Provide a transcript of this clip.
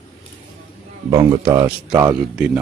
Bangataj Tajuddin.